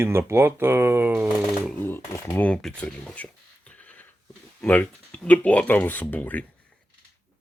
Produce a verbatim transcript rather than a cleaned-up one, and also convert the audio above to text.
Плата основного підсилювача. Навіть не плата, а в зборі.